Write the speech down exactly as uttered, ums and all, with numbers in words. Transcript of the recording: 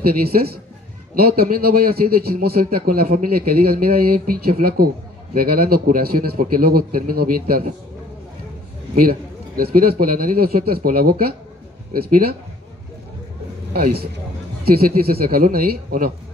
¿Te dices? No, también no vayas a ir de chismoso ahorita con la familia que digas, mira, ahí hay un pinche flaco regalando curaciones, porque luego termino bien tarde. Mira, respiras por la nariz, lo sueltas por la boca. Respira. Ahí está. ¿Sí sentiste ese jalón ahí o no?